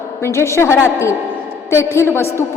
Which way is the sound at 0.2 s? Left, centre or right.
Left.